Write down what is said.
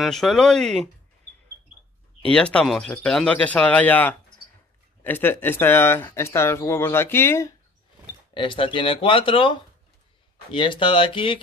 En el suelo y ya estamos, esperando a que salga ya estos huevos de aquí. Esta tiene 4 y esta de aquí.